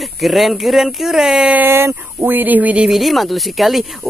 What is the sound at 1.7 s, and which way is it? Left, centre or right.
Speech, right.